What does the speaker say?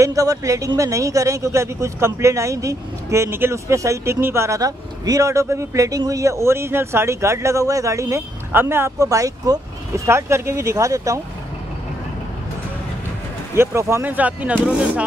Chain cover plating में नहीं करें क्योंकि अभी कुछ कंप्लेंट आई थी कि निखिल उस पर सही टिक नहीं पा रहा था। वीर ऑटो पे भी प्लेटिंग हुई है, ओरिजिनल साड़ी गार्ड लगा हुआ है गाड़ी में। अब मैं आपको बाइक को स्टार्ट करके भी दिखा देता हूँ। ये परफॉर्मेंस आपकी नज़रों के सामने।